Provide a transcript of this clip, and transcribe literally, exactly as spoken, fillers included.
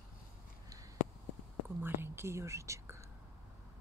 Такой маленький ежичек.